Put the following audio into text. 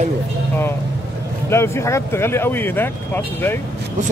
حلوة. لا في حاجات غالية قوي هناك، ما أعرفش إزاي. بص.